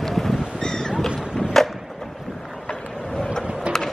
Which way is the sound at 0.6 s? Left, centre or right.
Centre.